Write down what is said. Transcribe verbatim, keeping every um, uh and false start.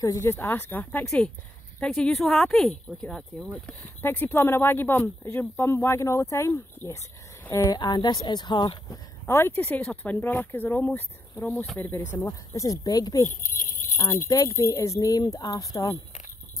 Because you just ask her. Pixie, Pixie, you so happy? Look at that tail, look. Pixie Plum and a waggy bum. Is your bum wagging all the time? Yes. Uh, and this is her, I like to say it's her twin brother because they're almost, they're almost very, very similar. This is Begbie. And Begbie is named after